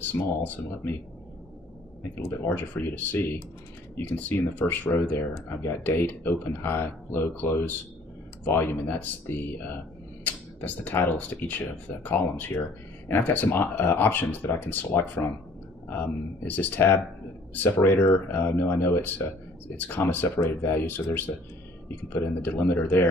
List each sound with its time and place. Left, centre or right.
0.1 s speech: left
2.1 s speech: left
5.3 s speech: left